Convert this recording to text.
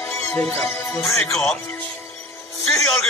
Breakup. Breakup? फेरि अर्को।